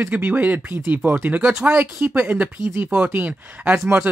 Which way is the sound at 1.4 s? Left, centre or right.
Centre.